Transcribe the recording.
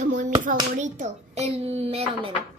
Como mi favorito, el mero mero.